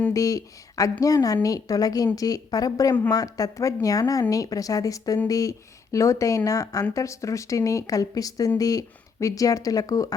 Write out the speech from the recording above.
అజ్ఞానాన్ని తొలగించి పరబ్రహ్మ తత్వజ్ఞానాన్ని ప్రసాదిస్తుంది. లోతైన అంతర్దృష్టిని కల్పిస్తుంది. విద్యార్థులకు.